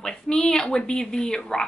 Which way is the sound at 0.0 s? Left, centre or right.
Centre.